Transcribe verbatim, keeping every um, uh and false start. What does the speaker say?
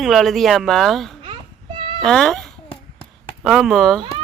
எழுதியாம்மா? ஆ, ஆமாம்.